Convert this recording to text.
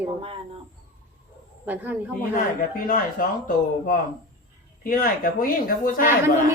บ่มาเนาะ บัดเฮานี่เฮาบ่หา พี่น้อยกับพี่น้อยสองโตพร้อม พี่น้อยกับผู้หญิงกับผู้ชาย มันบ่ บ่ล่ะ